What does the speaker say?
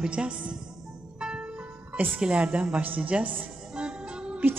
Yapacağız. Eskilerden başlayacağız. Bir